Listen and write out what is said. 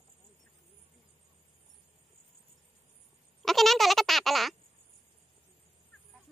เอาแค่นั้นก่อนแล้วก็ตัดอะเหรอ?